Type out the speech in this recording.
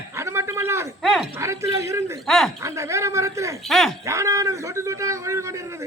அது மட்டுமல்லாது மரத்திலே இருந்து அந்த வேற மரத்திலே யானானது சொட்டு சொட்டாக ஒழுகி கொண்டிருந்தது.